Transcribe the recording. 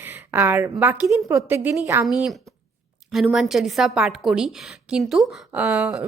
আর বাকি দিন প্রত্যেক দিনই আমি হনুমান চালিসা পাঠ করি, কিন্তু।